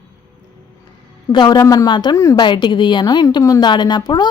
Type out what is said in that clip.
గౌరమ్మని మాత్రం బయటికి తీయను. ఇంటి ముందు ఆడినప్పుడు.